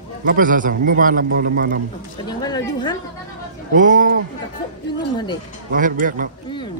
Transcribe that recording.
ລາວໄປໃສຊະ? ມື້ວານລາວບໍ່ມານຳ. ກໍຍັງວ່າລາວຢູ່ຫັ້ນ. ໂອ້ ກໍຄົບຢູ່ລຸ່ມຫັ້ນເດ້. ລາວເຮັດວຽກເນາະ.